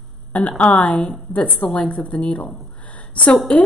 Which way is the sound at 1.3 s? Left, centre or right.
Left.